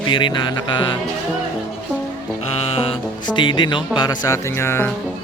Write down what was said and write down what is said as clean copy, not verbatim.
Ferry na naka steady, no, para sa ating.